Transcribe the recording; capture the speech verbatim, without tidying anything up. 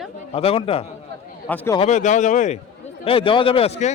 আধা ঘন্টা আজকে হবে, দেওয়া যাবে? এই দেওয়া যাবে আজকে?